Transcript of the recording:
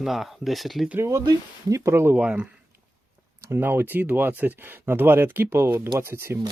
На 10 літрів води і проливаємо на оті 20, на два рядки по 27.